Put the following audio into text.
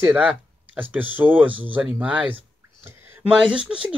As pessoas, os animais. Mas isso não significa